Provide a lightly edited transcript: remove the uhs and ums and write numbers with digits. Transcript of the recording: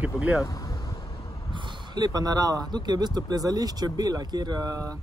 Pogledati? Lepa narava. Tukaj je v bistvu plezališče Bela, kjer